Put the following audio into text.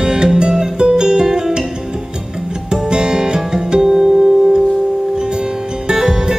(no speech)